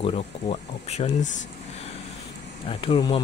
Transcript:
Okuwa options. Ate olumu.